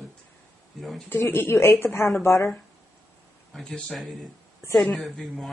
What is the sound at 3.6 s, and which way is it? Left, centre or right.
Speech, centre.